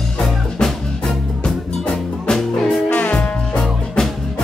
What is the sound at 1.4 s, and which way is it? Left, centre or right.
Music, centre.